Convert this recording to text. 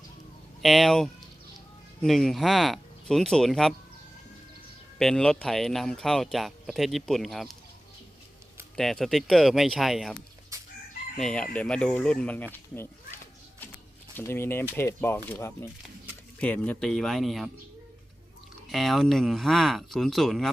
L 1500ครับ เป็นรถไถนำเข้าจากประเทศญี่ปุ่นครับ แต่สติกเกอร์ไม่ใช่ครับ นี่ครับ เดี๋ยวมาดูรุ่นมันกันนี่ มันจะมี name plate บอกอยู่ครับนี่ เพจมันจะตีไว้นี่ครับ L 1500ครับ